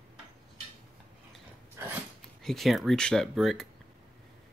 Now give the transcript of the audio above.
He can't reach that brick.